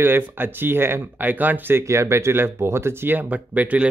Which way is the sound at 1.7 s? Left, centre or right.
Right.